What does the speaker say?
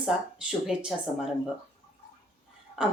शुभेच्छा समारंभ.